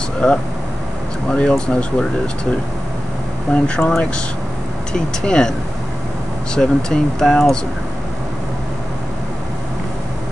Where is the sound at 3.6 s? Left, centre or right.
Centre.